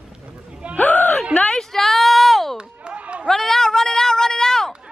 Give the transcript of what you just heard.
Nice job! Run it out, run it out, run it out!